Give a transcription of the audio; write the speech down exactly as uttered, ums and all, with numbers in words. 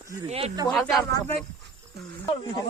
একটা।